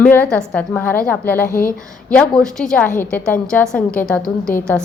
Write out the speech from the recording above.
मिळत असतात. महाराज आपल्याला हे या गोष्टी ज्या आहेत ते त्यांच्या संकेतातून देत असतात.